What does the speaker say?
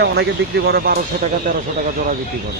অনেকে বিক্রি করে 1200 টাকা, 1300 টাকা জোড়া বিক্রি করে।